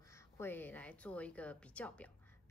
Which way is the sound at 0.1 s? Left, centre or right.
Centre.